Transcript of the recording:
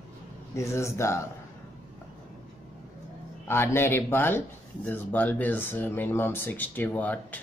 This is the ordinary bulb. This bulb is minimum 60 watt.